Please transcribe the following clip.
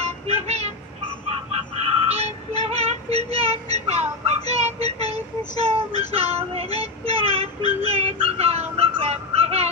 Clap your hands. If you're happy and you know it, dance your face and show it, show it. If you're happy and you know it, clap your hands.